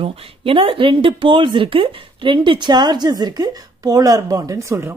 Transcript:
ஏன்னா ரெண்டு போல்ஸ் இருக்கு, ரெண்டு சார்ஜஸ் இருக்கு, போலார் பாண்டுன்னு சொல்றோம்.